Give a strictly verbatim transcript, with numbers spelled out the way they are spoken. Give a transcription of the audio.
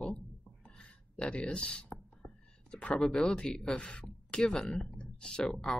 That is the probability of given, so our